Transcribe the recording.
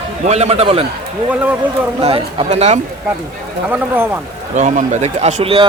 Mobile নাম্বারটা বলেন। Mobile number বলতে পারবো না। নাই। আপনার নাম? কাটি। আমার নাম রহমান। রহমান ভাই। দেখতে আশুলিয়া।